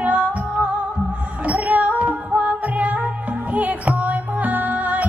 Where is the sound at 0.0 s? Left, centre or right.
Right.